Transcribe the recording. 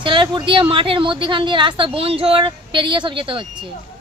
সেলারপুর দিয়ে মাঠের মধ্যিখান দিয়ে রাস্তা বনঝড় পেরিয়ে সব যেতে হচ্ছে।